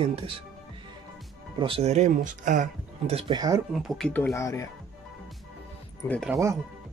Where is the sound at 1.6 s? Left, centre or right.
Right.